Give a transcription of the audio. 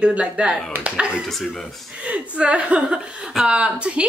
Dude like that. Oh, I can't wait to see this. So he